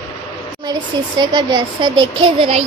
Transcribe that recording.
मेरे सिस्टर का ड्रेस है, देखे जरा।